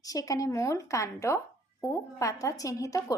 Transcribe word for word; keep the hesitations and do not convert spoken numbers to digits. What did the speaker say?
সেখানে মূল, কাণ্ড ও পাতা চিহ্নিত করুন।